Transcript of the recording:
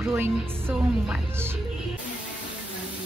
Growing so much.